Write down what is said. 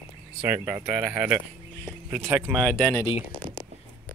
Sorry about that. I had to protect my identity.